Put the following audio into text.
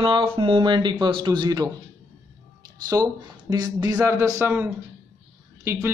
Of moment equals to 0. So these are the some equilibrium.